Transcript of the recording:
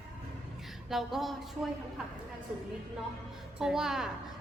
เราก็ช่วยทั้งผลักทั้งดันสุดฤทธิ์เนาะเพราะว่า